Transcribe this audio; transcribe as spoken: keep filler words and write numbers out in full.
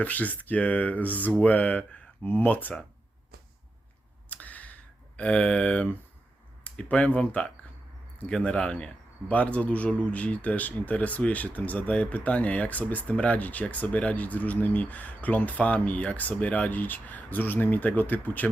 Wszystkie złe moce. I powiem Wam tak, generalnie, bardzo dużo ludzi też interesuje się tym, zadaje pytania, jak sobie z tym radzić, jak sobie radzić z różnymi klątwami, jak sobie radzić z różnymi tego typu.